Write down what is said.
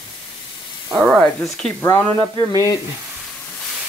All right, just keep browning up your meat.